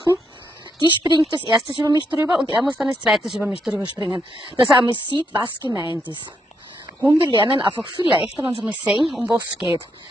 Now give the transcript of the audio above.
Die springt als erstes über mich drüber und er muss dann als zweites über mich drüber springen. Dass er einmal sieht, was gemeint ist. Hunde lernen einfach viel leichter, wenn sie mal sehen, um was es geht.